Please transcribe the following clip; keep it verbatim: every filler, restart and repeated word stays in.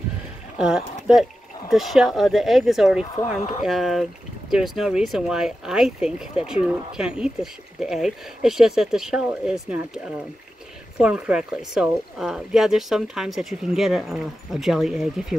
Uh, but the shell, uh, the egg is already formed. Uh, there's no reason why I think that you can't eat the, sh-, the egg. It's just that the shell is not, um, formed correctly. So, uh, yeah, there's some times that you can get a, a, a jelly egg if you